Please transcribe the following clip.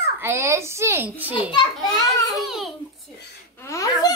É, gente. É, gente. É,